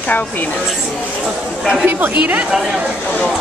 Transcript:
Cow penis. And people eat it?